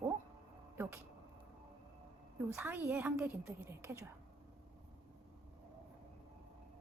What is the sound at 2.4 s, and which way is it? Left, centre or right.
A woman's voice, centre.